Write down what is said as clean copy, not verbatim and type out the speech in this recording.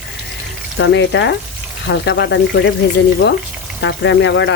তো আমি এটা হালকা বাদামি করে ভেজে নিব। তারপরে আমি আবার